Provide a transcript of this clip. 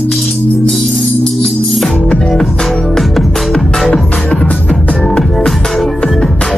(no speech)